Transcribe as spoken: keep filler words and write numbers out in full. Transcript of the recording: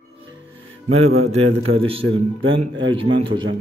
Merhaba değerli kardeşlerim, ben Ercüment Hocam.